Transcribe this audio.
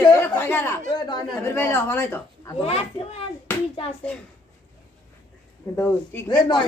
কিন্তু।